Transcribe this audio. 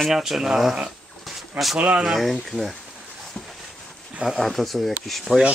Ganiacze na kolana. Piękne. A to co, jakiś pojazd?